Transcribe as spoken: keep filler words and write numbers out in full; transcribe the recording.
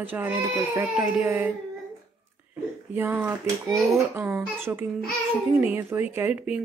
चाह रहे हैं तो परफेक्ट आइडिया है। यहाँ आप एक और शॉकिंग शॉकिंग नहीं है, sorry, carat pink.